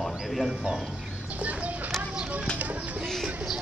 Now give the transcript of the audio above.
ในเรื่องของ